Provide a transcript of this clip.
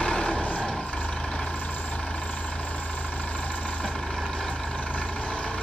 (no speech)